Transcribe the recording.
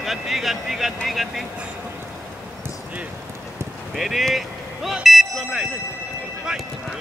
Ganti, ganti, ganti, ganti. Ready? Fight.